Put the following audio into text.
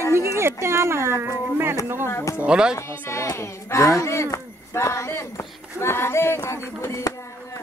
Nyigi tenga la mele no. Alright.